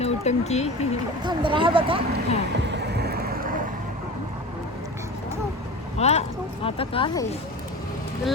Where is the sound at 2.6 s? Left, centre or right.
Right.